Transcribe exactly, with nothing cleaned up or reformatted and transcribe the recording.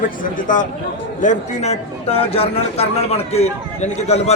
وچ سرجتا، lieutenant general colonel بن کے یعنی کہ گل بات۔